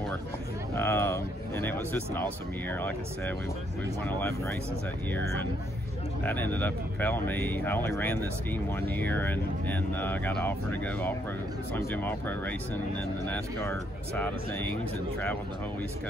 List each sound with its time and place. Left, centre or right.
0.7 s a sound: centre
4.0 s speech: centre
6.2 s speech: centre